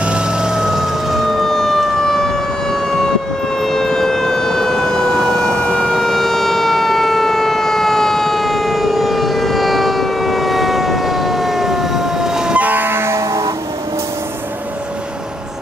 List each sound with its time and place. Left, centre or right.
0.0 s emergency vehicle: centre
5.5 s siren: right
5.8 s siren: centre
12.5 s train: right